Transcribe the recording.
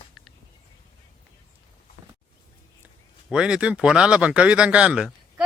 वहिनी, तुम्ही फोन आला पण कविता काय आणलं?